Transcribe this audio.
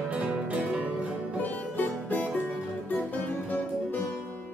(no speech)